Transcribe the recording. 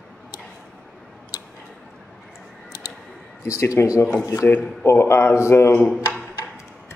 The statement is not completed, or as.